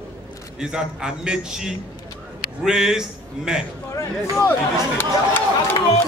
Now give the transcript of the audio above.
Is that Amaechi raised men in this state.